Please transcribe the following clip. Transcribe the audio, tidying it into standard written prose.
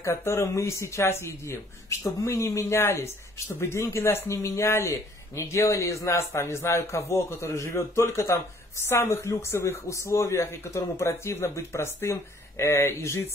Которым мы и сейчас едим, чтобы мы не менялись, чтобы деньги нас не меняли, не делали из нас, там, не знаю кого, который живет только там в самых люксовых условиях и которому противно быть простым и жить.